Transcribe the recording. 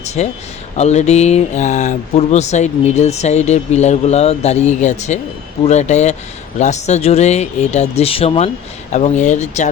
Already পূর্ব side, middle সাইডের পিলারগুলো দাঁড়িয়ে গেছে। পুরাটাই রাস্তা জুড়ে এটা দৃশ্যমান এবং এর।